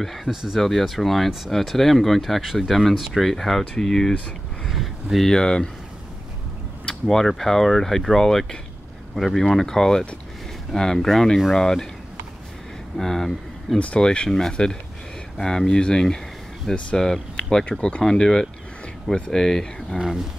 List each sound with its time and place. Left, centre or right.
0.0 s speech: centre
4.6 s speech: centre
5.2 s speech: centre
6.9 s speech: centre
12.9 s speech: centre
13.7 s speech: left; by 20.0 s centre
20.0 s speech: centre